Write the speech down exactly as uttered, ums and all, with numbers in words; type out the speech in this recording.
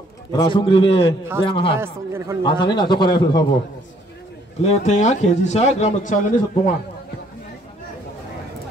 Rasung gribe yang ha. Asani na to kore phabo. Pletenga kejisa gram chagani sotponga.